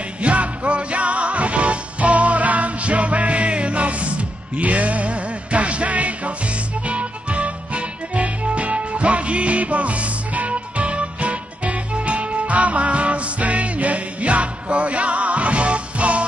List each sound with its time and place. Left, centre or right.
0.2 s music: right